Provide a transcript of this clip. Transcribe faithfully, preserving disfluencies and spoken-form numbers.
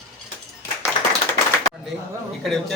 ఇక్కడ వచ్చే.